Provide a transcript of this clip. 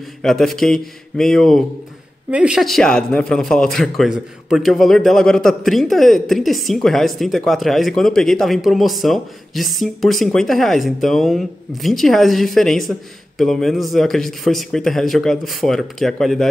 Eu até fiquei meio chateado, né, pra não falar outra coisa, porque o valor dela agora tá R$ 30, R$ 35, R$ 34, e quando eu peguei tava em promoção por R$ 50, então R$ 20 de diferença. Pelo menos eu acredito que foi R$ 50 jogado fora, porque a qualidade